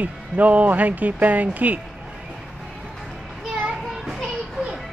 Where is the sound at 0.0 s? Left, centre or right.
Right.